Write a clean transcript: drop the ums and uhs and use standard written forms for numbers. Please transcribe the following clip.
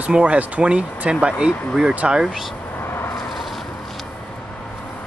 This mower has 20 10x8 rear tires.